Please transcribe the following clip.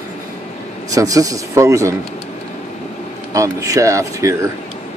Since this is frozen on the shaft here,